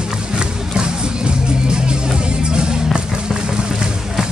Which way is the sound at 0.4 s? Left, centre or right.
Right.